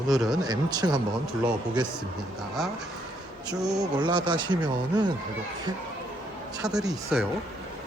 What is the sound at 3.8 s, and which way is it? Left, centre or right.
Speech, centre.